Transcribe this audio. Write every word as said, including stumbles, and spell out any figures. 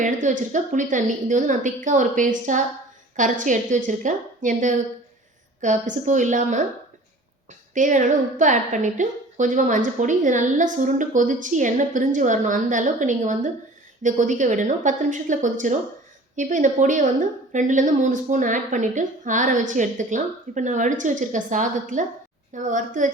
எடுத்து வச்சுருக்க புளி தண்ணி, இது வந்து நான் திக்காக ஒரு பேஸ்ட்டாக கரைச்சி எடுத்து வச்சுருக்கேன், எந்த க பிசுப்பும் இல்லாமல். தேவையான அளவு உப்பை ஆட் பண்ணிவிட்டு கொஞ்சமாக மஞ்சள் பொடி. இது நல்லா சுருண்டு கொதித்து எண்ணெய் பிரிஞ்சு வரணும். அந்த அளவுக்கு நீங்கள் வந்து இதை கொதிக்க விடணும். பத்து நிமிஷத்தில் கொதிச்சிரும். இப்போ இந்த பொடியை வந்து ரெண்டுலேருந்து மூணு ஸ்பூன் ஆட் பண்ணிவிட்டு ஆற வச்சு எடுத்துக்கலாம். இப்போ நான் வடித்து வச்சுருக்க சாதத்தில் நம்ம வறுத்து வச்ச.